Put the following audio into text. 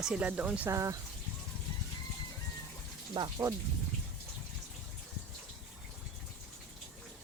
Sila doon sa bakod.